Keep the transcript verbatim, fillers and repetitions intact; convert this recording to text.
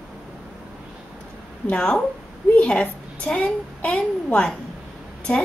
Now we have ten and one. ten.